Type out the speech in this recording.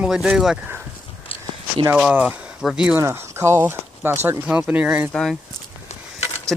Normally do, like, you know, reviewing a call by a certain company or anything.